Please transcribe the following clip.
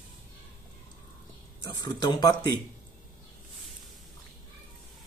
A fruta é um patê.